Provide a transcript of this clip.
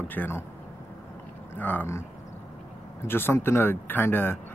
Channel. Just something to kind of